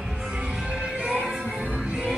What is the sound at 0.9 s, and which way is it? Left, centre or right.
Music, right.